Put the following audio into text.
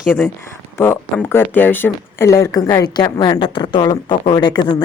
അപ്പോൾ നമുക്ക് അത്യാവശ്യം എല്ലാവർക്കും കഴിക്കാൻ വേണ്ടത്രത്തോളം പക്കവടയൊക്കെ തിന്ന്.